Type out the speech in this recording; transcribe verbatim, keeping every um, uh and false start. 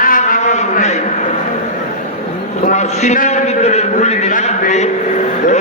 আওয়াজ নাই, তোমার সিনার ভিতরে গুলি লাগবে।